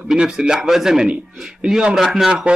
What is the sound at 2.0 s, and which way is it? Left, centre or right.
Speech, centre.